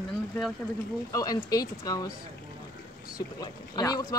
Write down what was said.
Minder veilig hebben gevoeld. Oh, en het eten trouwens. Super lekker. Ja. Alleen wordt wel.